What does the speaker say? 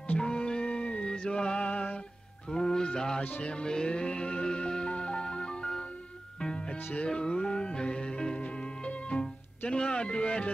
ထူးစွာဖူးစာရှင်မေ အချစ်ဦးမေ ကျွန်တော်တွေ့။